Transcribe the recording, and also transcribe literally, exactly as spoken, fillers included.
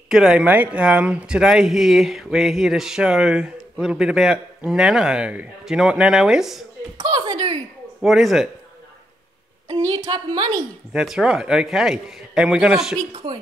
G'day mate. Um, today here we're here to show a little bit about Nano. Do you know what Nano is? Of course I do. What is it? A new type of money. That's right, okay. And we're going to like Bitcoin.